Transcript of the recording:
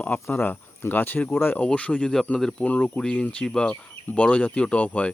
আপনারা গাছের গোড়ায় অবশ্যই যদি আপনাদের 15-20 ইঞ্চি বা বড় জাতীয় টব হয়।